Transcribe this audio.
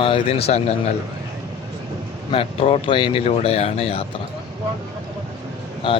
മഅ്ദിൻ സംഘങ്ങൾ മെട്രോ ട്രെയിനിലൂടെയാണ് യാത്ര. ആ.